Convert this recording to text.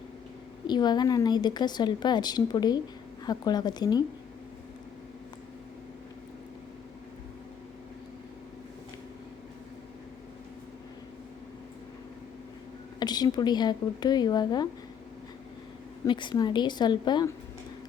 ಇವಾಗ ನಾನು ಇದಕ್ಕೆ ಸ್ವಲ್ಪ ಅರಿಶಿನ ಪುಡಿ ಹಾಕ್ಕೊಳಕತ್ತೀನಿ. ಅರಿಶಿನ ಪುಡಿ ಹಾಕಿಬಿಟ್ಟು ಇವಾಗ ಮಿಕ್ಸ್ ಮಾಡಿ ಸ್ವಲ್ಪ.